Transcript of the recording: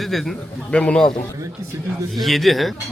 Dedin. Ben bunu aldım. 7 he?